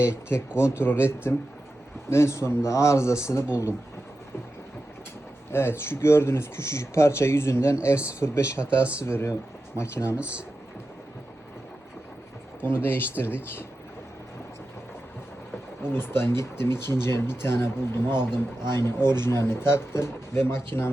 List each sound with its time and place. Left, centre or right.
0.0 s a man's voice: left
5.5 s speech: left
10.2 s speech: centre
12.6 s speech: left
15.9 s speech: left